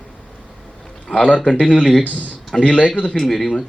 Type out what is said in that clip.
All are continually hits and he liked the film very much.